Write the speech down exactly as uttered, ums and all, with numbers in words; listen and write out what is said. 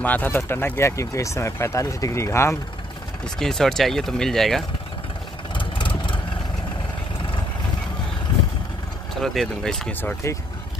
माथा तो टनक गया क्योंकि इस समय पैंतालीस डिग्री घाम। स्क्रीनशॉट चाहिए तो मिल जाएगा, चलो दे दूंगा स्क्रीनशॉट, ठीक।